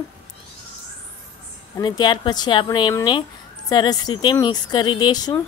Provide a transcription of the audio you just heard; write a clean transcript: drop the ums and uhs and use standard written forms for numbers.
અને ત્યાર પછી આપણે એમને સરસ રીતે મિક્સ કરી દઈશું.